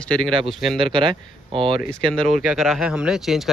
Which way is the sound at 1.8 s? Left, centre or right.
Left.